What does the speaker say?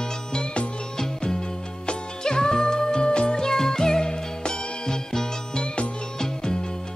To hold you.